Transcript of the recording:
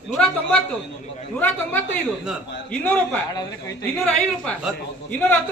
190, 195, 200 ರೂಪಾಯಿ, 205 ರೂಪಾಯಿ, 210.